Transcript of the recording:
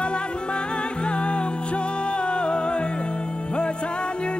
Lặng mãi không trôi, thời gian như.